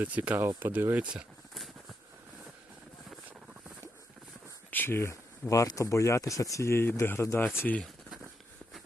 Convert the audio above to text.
Цікаво подивитися, чи варто боятися цієї деградації.